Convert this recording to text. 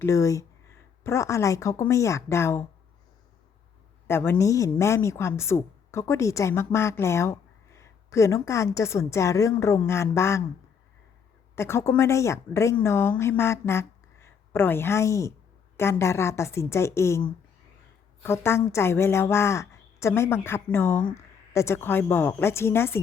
เลย เพราะอะไรเขาก็ไม่อยากเดา แต่วันนี้เห็นแม่มีความสุขเขาก็ดีใจมากๆแล้ว เผื่อน้องการจะสนใจเรื่องโรงงานบ้าง แต่เขาก็ไม่ได้อยากเร่งน้องให้มากนัก ปล่อยให้การดาราตัดสินใจเอง เขาตั้งใจไว้แล้วว่าจะไม่บังคับน้อง แต่จะคอยบอกและชี้แนะสิ่ง